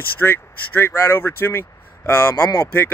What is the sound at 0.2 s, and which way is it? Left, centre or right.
Speech, left.